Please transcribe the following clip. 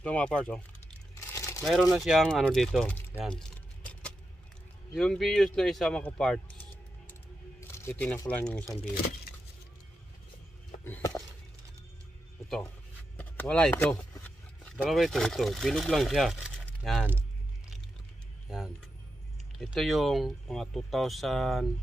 Ito mga parts, oh. Mayroon na siyang ano dito. Yan. Yung BIOS na isa mga parts. Titingnan ko lang yung isang BIOS. Ito. Wala ito. Dalawa ito. Ito. Bilog lang siya. Yan. Yan. Ito yung mga 2000.